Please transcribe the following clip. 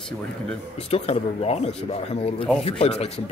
See what he can do. There's still kind of a rawness about him a little bit. He played like some.